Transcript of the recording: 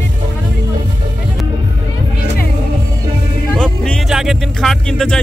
ও fridge আগের দিন খাট কিনতে চাই।